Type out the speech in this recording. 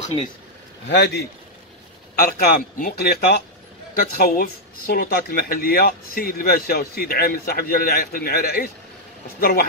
الخميس. هذه أرقام مقلقة كتخوف السلطات المحلية. السيد الباشا والسيد عامل صاحب جلاله إقليم العرائش صدر واحد.